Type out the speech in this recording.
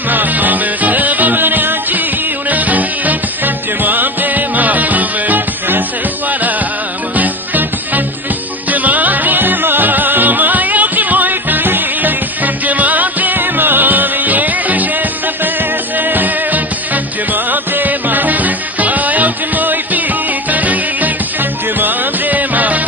ሰበብ አንቺው ነሽ። ድማም ድማም ከሰው ዓላማ፣ ድማም ድማም አያውቅም ወይ ፍቅር፣ ድማም ድማም የተሸነፈ ሰው፣ ድማም ድማም አያውቅም ወይ ፍቅር፣ ድማም ድማም።